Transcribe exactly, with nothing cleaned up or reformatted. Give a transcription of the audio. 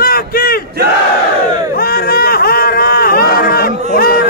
की जय। हर हर हर।